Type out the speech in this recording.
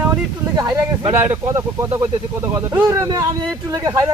আমি একটু লেগে হাইরা গেছি। বেটা, এটা কথা কথা কইতেছি, কথা কথা। ধুর, আমি একটু লেগে হাইরা।